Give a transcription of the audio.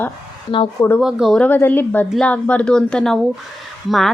ನಾವು ಕೊಡುವ ಗೌರವದಲ್ಲಿ ಬದಲಾಗಬಾರ್ದು ಅಂತ ನಾವು.